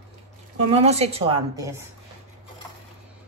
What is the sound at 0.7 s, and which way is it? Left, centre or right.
A woman's voice, centre.